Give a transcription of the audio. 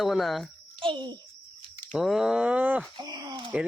না। এই। ও।